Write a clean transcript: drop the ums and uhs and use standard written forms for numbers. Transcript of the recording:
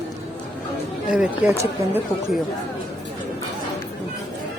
Evet, gerçekten de kokuyor.